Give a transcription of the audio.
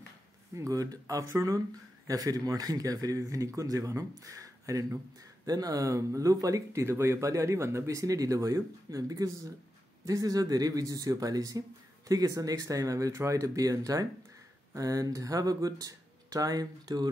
Good afternoon या फेरि morning या फेरि इभिनिङ, कुन चाहिँ भनौँ, I don't know. Then loop अलिक ढिलो भयो योपालि, अलिकभन्दा बेसी नै ढिलो भयो, because त्यस्तै छ, धेरै बिजी छु योपालि चाहिँ। ठिकै छ, next time I will try to be on time and have a good time to.